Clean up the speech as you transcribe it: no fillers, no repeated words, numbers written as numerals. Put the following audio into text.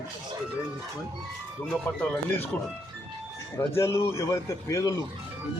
తీసుకొని దొంగ పట్టాలు అన్నీ తీసుకుంటారు. ప్రజలు ఎవరైతే పేదలు.